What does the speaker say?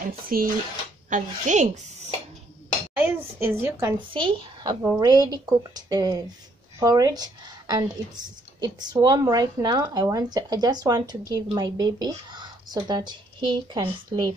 And see Azigs. Guys, as you can see, I've already cooked the porridge and it's warm right now. I just want to give my baby so that he can sleep.